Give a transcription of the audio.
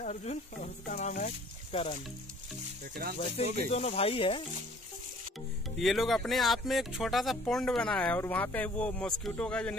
अर्जुन और उसका नाम है करण। वैसे ये दोनों भाई है। ये लोग अपने आप में एक छोटा सा पॉन्ड बनाया है और वहाँ पे वो मॉस्किटो का जो।